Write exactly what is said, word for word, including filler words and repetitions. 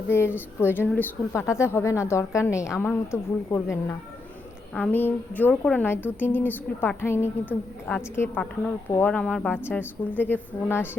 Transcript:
প্রয়োজন হলে স্কুল পাঠাতে হবে না, দরকার নেই, আমার মতো ভুল করবেন না। আমি জোর করে নয়, দু তিন দিন স্কুল পাঠাইনি, কিন্তু আজকে পাঠানোর পর আমার বাচ্চার স্কুল থেকে ফোন আসে।